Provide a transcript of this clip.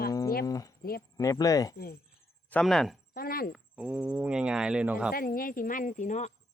เหน็บ เหน็บ เหน็บเลย ซ้ำนั่น ซ้ำนั่น โอ้ ง่ายๆ เลยเนาะครับ สั้นใหญ่สิมันสิเนาะ